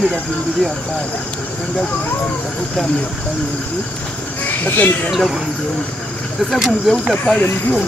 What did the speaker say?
Nikakimbilia pale kwenda kumtafuta, amefanya hivi. Sasa nikaenda kumgeuza. Sasa kumgeuza pale mbio.